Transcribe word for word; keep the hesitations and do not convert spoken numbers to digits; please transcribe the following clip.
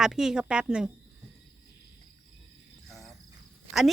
พี่เขาแป๊บหนึ่ง อันนี้